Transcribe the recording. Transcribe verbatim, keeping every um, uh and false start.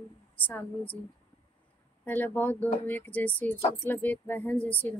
शालू जी। पहले बहुत दोनों एक जैसी, मतलब एक बहन जैसी।